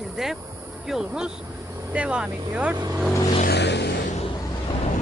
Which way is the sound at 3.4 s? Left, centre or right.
Left.